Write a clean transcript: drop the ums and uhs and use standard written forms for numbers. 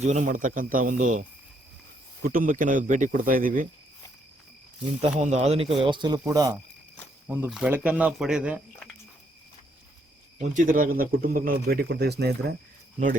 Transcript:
ಜೀವನ ಮಾಡ್ತಕ್ಕಂಥ ಒಂದು ಕುಟುಂಬಕ್ಕೆ ನಾವು ಭೇಟಿ ಕೊಡ್ತಾ ಇದ್ದೀವಿ. ಇಂತಹ ಒಂದು ಆಧುನಿಕ ವ್ಯವಸ್ಥೆಯಲ್ಲೂ ಕೂಡ ಒಂದು ಬೆಳಕನ್ನು ಪಡೆಯದೆ ವಂಚಿತರಾದಂಥ ಕುಟುಂಬಕ್ಕೆ ನಾವು ಭೇಟಿ ಕೊಡ್ತಾ ಇದ್ದೀವಿ ಸ್ನೇಹಿತರೆ, ನೋಡಿ.